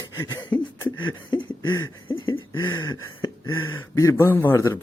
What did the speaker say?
Bir ban vardır.